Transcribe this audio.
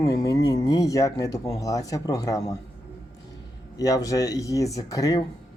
Мені ніяк не допомогла ця програма. Я вже її закрив.